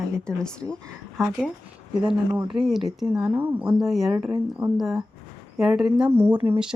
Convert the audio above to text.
ತಿಳಿಸ್ರಿ. ಹಾಗೆ ಇದನ್ನು ನೋಡಿರಿ, ಈ ರೀತಿ ನಾನು ಒಂದು 2ರಿಂದ 3 ನಿಮಿಷ.